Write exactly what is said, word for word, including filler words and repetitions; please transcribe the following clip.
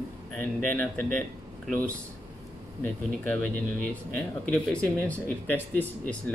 And then after that, close the tunica vaginalis. Eh? Orchidopexy means if testis is.